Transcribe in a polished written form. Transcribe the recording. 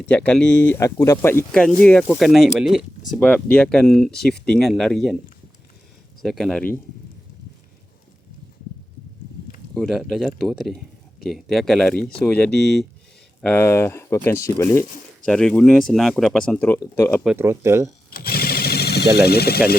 Setiap kali aku dapat ikan je, aku akan naik balik sebab dia akan shifting kan, lari kan. Saya akan lari. Oh, dah jatuh tadi. Okey, dia akan lari. So jadi aku akan shift balik. Cara guna senang, aku dah pasang throttle. Jalan je, tekan je.